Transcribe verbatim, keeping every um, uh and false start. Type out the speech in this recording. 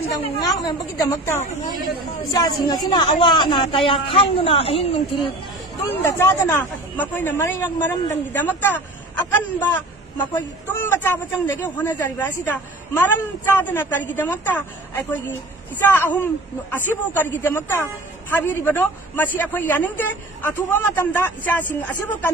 ꯉꯥꯛꯅꯕꯒꯤꯗꯃꯛꯇ ꯏꯆꯥꯁꯤꯡ ꯑꯁꯤꯅ ꯑꯋꯥ ꯑꯅꯥ ꯀꯌꯥ ꯈꯥꯡꯗꯨꯅ ꯑꯍꯤꯡ ꯅꯨꯡꯊꯤꯜ ꯇꯨꯝꯗ ꯆꯥꯗꯅ ꯃꯈꯣꯏꯅ ꯃꯔꯩ ꯃꯔꯝꯗꯝꯒꯤꯗꯃꯛꯇ ꯑꯀꯟꯕ ꯃꯈꯣꯏ ꯇꯨꯝꯕ ꯆꯥꯕ ꯆꯪꯗꯒꯤ ꯍꯣꯠꯅꯖꯔꯤꯕ ꯑꯁꯤꯗ ꯃꯔꯝ ꯆꯥꯗꯅ ꯀꯔꯤꯒꯤꯗꯃꯛꯇ ꯑꯩꯈꯣꯏꯒꯤ ꯏꯆꯥ ꯑꯍꯨꯝ ꯑꯁꯤꯕꯨ ꯀꯔꯤꯒꯤꯗꯃꯛꯇ ꯐꯥꯕꯤꯔꯤꯕꯅꯣ? ꯃꯁꯤ ꯑꯩꯈꯣꯏ ꯌꯥꯅꯤꯡꯗꯦ꯫ ꯑꯊꯨꯕ ꯃꯇꯝꯗ ꯏꯆꯥꯁꯤꯡ ꯑꯁꯤꯕꯨ।